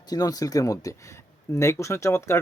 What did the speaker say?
Chinon সিল্কের মধ্যে। নেক পোর্শনের চমৎকার।